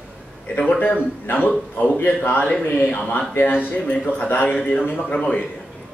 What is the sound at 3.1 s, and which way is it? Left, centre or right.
A man's voice, left.